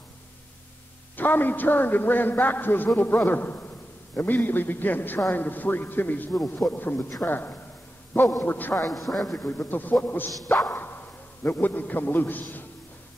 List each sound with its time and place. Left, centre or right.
1.1 s a man's voice: left
8.9 s a man's voice: centre
9.4 s a man's voice: left
10.7 s whip: left
11.4 s a man's voice: left